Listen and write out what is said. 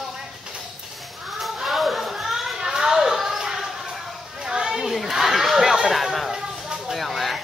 ไม่เอากระดาษมาเหรอ ไม่เอามา